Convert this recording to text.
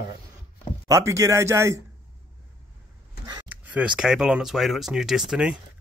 Up you get, AJ. First cable on its way to its new destiny.